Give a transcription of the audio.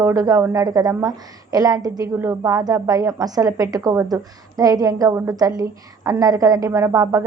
తోడుగా ఉన్నాడు కదమ్మా. ఎలాంటి దిగులు, బాధ, భయం అస్సలు పెట్టుకోవద్దు. ధైర్యంగా ఉండు తల్లి అన్నారు కదండి మన బాబా.